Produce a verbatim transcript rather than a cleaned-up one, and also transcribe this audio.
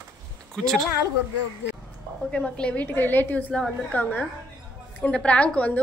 குச்சி. ஓகே மக்களே, வீட்டுக்கு ரிலேட்டிவ்ஸ்லாம் வந்திருக்காங்க. இந்த ப்ராங்க் வந்து.